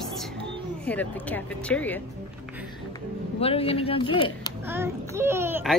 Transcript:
Hit up the cafeteria. What are we gonna go get?